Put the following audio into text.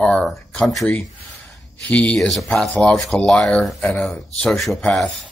Our country. He is a pathological liar and a sociopath.